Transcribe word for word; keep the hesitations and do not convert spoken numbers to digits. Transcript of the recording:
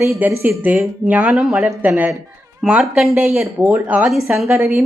தரிசித்து ஞானம் வளர்த்தனர். மார்க்கண்டேயர் போல் ஆதிசங்கரரின்.